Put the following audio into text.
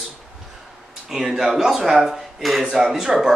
And we also have is, these are our